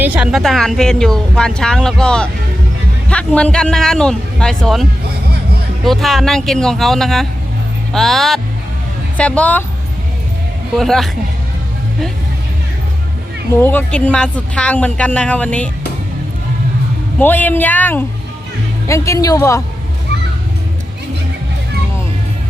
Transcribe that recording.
นี่ฉันพัฒหารเพลอยู่ควานช้างแล้วก็ พักเหมือนกันนะคะนุ่นไปสน ดูท่านั่งกินของเขานะคะ เปิด แซ่บบอ คุณรัก หมูก็กินมาสุดทางเหมือนกันนะคะ วันนี้ หมูอิ่มยัง ยังกินอยู่บ่